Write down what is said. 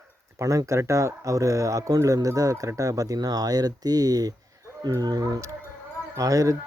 பணம் கரெக்டாக அவர் அக்கௌண்ட்டில் இருந்ததை கரெக்டாக பார்த்தீங்கன்னா ஆயிரத்தி.